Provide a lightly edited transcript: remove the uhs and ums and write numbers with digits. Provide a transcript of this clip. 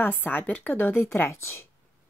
Sabirka dodaj treći.